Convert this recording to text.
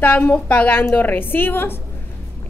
Estamos pagando recibos.